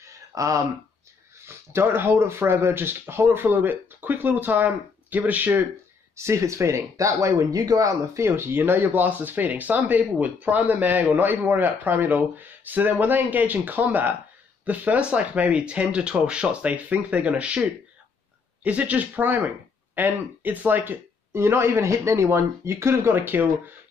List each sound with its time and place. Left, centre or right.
0.0 s a sound: right
1.4 s speech: right
6.1 s speech: right
8.2 s speech: right
21.3 s speech: right
23.1 s speech: right